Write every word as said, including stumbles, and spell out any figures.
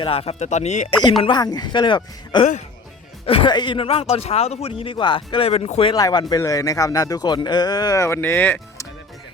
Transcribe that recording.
ลาครับ แต่ตอนนี้ไออินมันว่างไงก็เลยแบบ เออ เออไออินมันว่างตอนเช้าต้องพูดอย่างนี้ดีกว่า ก็เลยเป็น quest รายวันไปเลยนะครับนะทุกคน เออ วันนี้